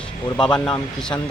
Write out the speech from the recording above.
ওর বাবার নাম কিষান।